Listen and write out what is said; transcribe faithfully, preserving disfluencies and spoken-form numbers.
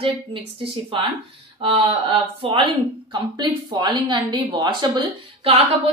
Mixed chiffon, falling, complete falling అండి, washable. కాకపోతే.